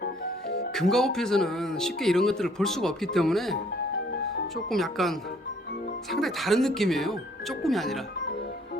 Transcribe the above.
금강호피에서는 쉽게 이런 것들을 볼 수가 없기 때문에 조금 약간 상당히 다른 느낌이에요. 조금이 아니라.